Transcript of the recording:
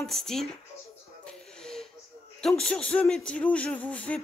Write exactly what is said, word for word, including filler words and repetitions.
De styles. Donc sur ce, mes petits loups, je vous fais